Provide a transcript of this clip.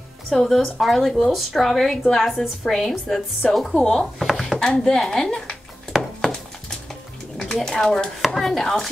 So those are like little strawberry glasses frames. That's so cool. And then get our friend out.